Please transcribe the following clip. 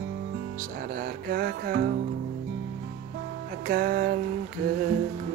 Sadarkah kau akan.